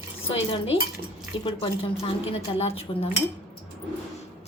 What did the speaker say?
So ఇదండి, ఇప్పుడు కొంచెం ఫ్యాన్ కింద చల్లార్చుకుందాము.